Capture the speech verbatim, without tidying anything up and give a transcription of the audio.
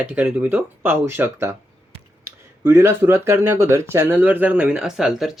ठिकाणी तुम्ही तो पाहू शकता. व्हिडिओला सुरुवात करण्या अगोदर चॅनलवर जर नवीन असाल तर.